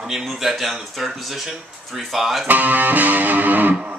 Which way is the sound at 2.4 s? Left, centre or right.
Right.